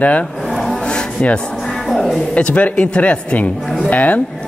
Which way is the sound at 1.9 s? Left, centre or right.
Centre.